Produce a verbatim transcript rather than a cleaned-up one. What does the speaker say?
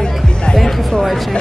Thank you for watching.